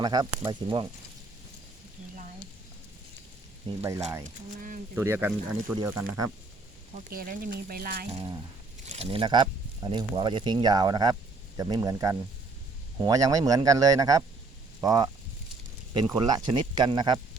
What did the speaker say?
นะครับ ใบสีม่วง มีลาย นี่ใบลาย ข้างล่างจะ ตัวเดียวกัน อันนี้ตัวเดียวกันนะครับ พอแก่แล้วจะมีใบลาย อันนี้นะครับ อันนี้หัวก็จะทิ้งยาวนะครับ จะไม่เหมือนกัน หัวยังไม่เหมือนกันเลยนะครับ เพราะเป็นคนละชนิดกันนะครับ